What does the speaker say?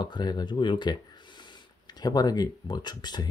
마크라 해가지고 이렇게 해바라기 뭐 좀 비슷하게.